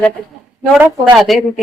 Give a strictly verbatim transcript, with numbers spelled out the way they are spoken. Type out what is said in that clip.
ನೋಡಕ್ ಕೂಡ ಅದೇ ರೀತಿ.